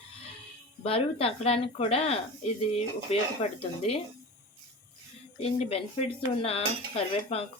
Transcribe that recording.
బరువు తగ్గడానికి కూడా ఇది ఉపయోగపడుతుంది. ఇన్ని బెనిఫిట్స్ ఉన్న కరివేపాకు.